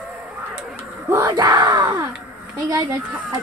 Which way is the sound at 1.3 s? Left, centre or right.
Right.